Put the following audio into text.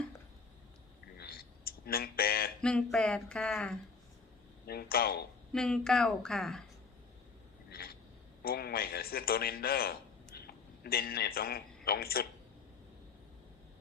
18 18ค่ะ 19 19ค่ะ วงไว้ก็คือตัวเน้นเด้อ เด่นในสองชุด